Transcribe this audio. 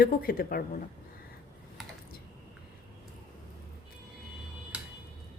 খেতে পারবো না।